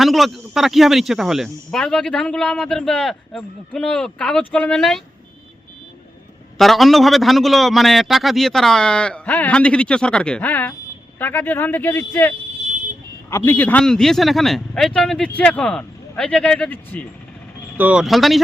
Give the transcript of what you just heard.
ধানগুলো তারা কিভাবে নিচ্ছে তাহলে? বাদ বাকি ধানগুলো আমাদের কোনো কাগজ কলমে নাই। তারা অন্যভাবে ধানগুলো মানে টাকা দিয়ে তারা ধান দেখিয়ে দিচ্ছে সরকারকে। হ্যাঁ, টাকা দিয়ে ধান দেখিয়ে দিচ্ছে। আপনি কি ধান দিয়েছেন এখানে? এই তো আমি দিচ্ছি এখন, এই যে গাড়িটা দিচ্ছি। তো ঢলতা।